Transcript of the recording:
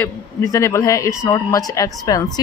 Reasonable है, it's not much expensive.